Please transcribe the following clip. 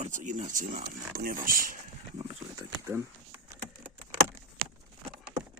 Bardzo irracjonalne, ponieważ mamy tutaj taki ten.